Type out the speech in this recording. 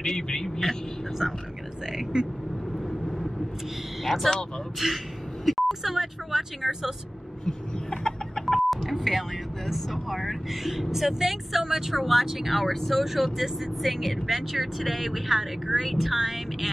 That's not what I'm gonna say. That's all, folks. Thanks so much for watching our social. I'm failing at this so hard. So thanks so much for watching our social distancing adventure today. We had a great time.